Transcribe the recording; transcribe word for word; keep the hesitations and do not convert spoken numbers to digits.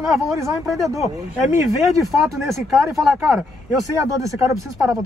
Não é valorizar o empreendedor. É me ver de fato nesse cara e falar, cara, eu sei a dor desse cara, eu preciso parar pra